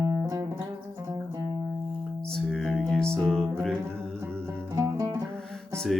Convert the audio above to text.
Sevgi sabreder.